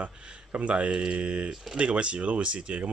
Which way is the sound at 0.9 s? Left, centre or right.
Right.